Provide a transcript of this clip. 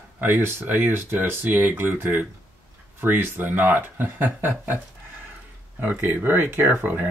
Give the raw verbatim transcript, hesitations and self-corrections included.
I used, I used uh, C A glue to freeze the knot. Okay, very careful here.